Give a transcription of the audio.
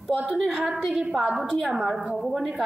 পতনের হাত থেকে পা দুটি আমার ভগবানের।